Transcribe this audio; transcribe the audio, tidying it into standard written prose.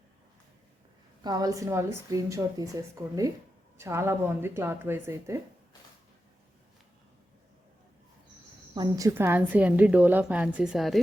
కావాల్సిన వాళ్ళు screen shot తీసేసుకోండి. చాలా బాగుంది క్లాత్ వైజ్ అయితే. మంచి ఫ్యాన్సీ అండి, డోలా ఫ్యాన్సీ శారీ.